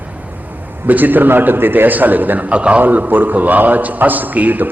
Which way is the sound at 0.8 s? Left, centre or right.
Right.